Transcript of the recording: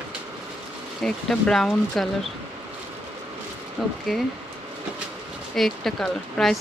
একটা brown colour. ওকে, একটা colour. Price.